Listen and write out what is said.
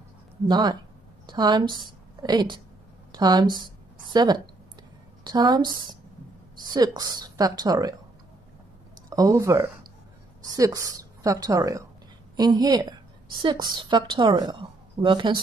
9 times 8 times 7 times 6 factorial over 6 factorial. In here, 6 factorial will cancel.